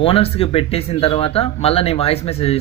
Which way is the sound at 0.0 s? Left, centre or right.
Left.